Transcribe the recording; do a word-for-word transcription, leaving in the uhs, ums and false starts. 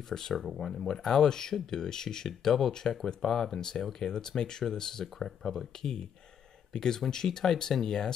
For server one. And what Alice should do is she should double check with Bob and say, okay, let's make sure this is a correct public key. Because when she types in yes,